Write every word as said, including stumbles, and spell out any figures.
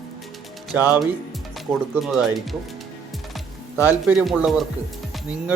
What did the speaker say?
ചാവി കൊടുക്കുന്നതായിരിക്കും. താല്പര്യമുള്ളവർക്ക് നിങ്ങൾ.